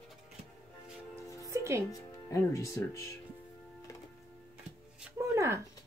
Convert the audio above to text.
Seaking. Energy Search. Muna.